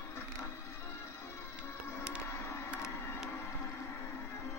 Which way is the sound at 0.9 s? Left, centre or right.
Left.